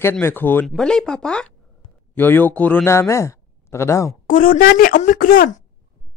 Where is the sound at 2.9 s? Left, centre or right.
Left.